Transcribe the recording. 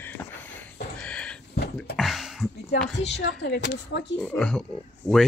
Mais t'es un t-shirt avec le froid qui fait. Ouais.